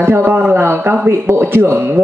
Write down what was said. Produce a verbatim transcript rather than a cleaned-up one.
Theo con là các vị bộ trưởng.